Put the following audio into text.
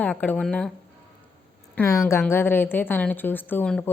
అక్కడ ఉన్న గంగాధర్ అయితే తనని చూస్తూ ఉండిపో.